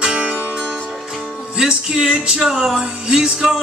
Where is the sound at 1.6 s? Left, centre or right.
Centre.